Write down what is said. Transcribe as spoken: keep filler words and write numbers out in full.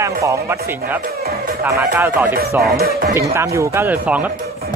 มของวัดสิงห์ครับ ตามมาเก้าต่อสิบสองสิงห์ตามอยู่เก้าต่อสิบสองครับ